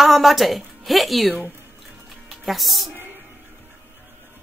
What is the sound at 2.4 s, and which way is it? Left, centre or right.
Speech, centre.